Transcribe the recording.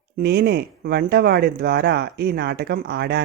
నేనే వంటవాడి ద్వారా ఈ నాటకం ఆడాను.